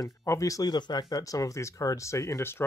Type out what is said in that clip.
Obviously, the fact that some of these cards say indestructible